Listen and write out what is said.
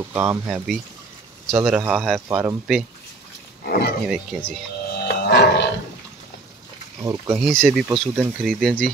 काम है अभी चल रहा है फार्म पे, ये देखिए जी। और कहीं से भी पशुधन खरीदें जी।